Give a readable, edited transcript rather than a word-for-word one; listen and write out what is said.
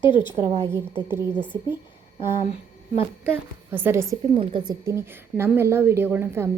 ರುಚಿಕರವಾಗಿರ್ತೈತಿ ರೀ ಈ ರೆಸಿಪಿ. ಮತ್ತು ಹೊಸ ರೆಸಿಪಿ ಮೂಲಕ ಸಿಗ್ತೀನಿ. ನಮ್ಮೆಲ್ಲ ವೀಡಿಯೋಗಳನ್ನ ಫ್ಯಾಮ್ಲಿ.